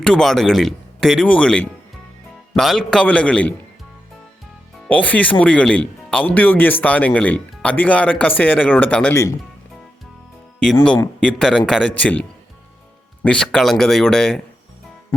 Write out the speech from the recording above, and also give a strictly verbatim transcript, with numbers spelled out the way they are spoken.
ചുറ്റുപാടുകളിൽ, തെരുവുകളിൽ, നാൽക്കവലകളിൽ, ഓഫീസ് മുറികളിൽ, ഔദ്യോഗിക സ്ഥാനങ്ങളിൽ, അധികാര കസേരകളുടെ തണലിൽ ഇന്നും ഇത്തരം കരച്ചിൽ നിഷ്കളങ്കതയുടെ.